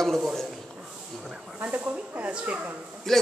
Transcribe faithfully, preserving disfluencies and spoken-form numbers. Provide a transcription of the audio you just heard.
போகிறேன். அந்த கோவில் ஸ்டேட் கவர்மெண்ட். இல்லை.